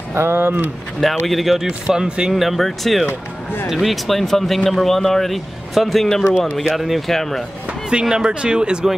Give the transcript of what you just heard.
Now we get to go do fun thing number 2. Did we explain fun thing number 1 already? Fun thing number 1, we got a new camera. Thing number 2 is going